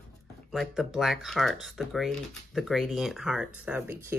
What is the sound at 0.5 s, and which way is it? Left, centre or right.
Speech, centre.